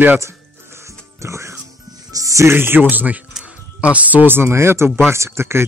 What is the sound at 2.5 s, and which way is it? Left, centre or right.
Speech, right.